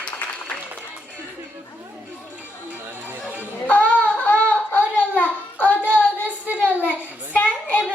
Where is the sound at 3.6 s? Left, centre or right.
Left.